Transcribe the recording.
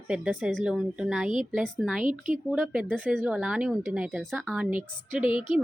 పెద్ద సైజులో ఉంటున్నాయి. ప్లస్ నైట్కి కూడా పెద్ద సైజులో అలానే ఉంటున్నాయి తెలుసా. ఆ నెక్స్ట్ డేకి.